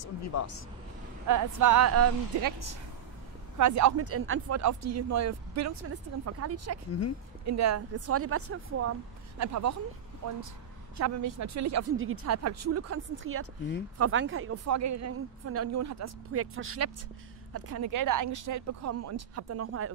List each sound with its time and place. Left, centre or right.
0.0 s speech: left
1.2 s speech: right
2.4 s speech: right
11.0 s speech: right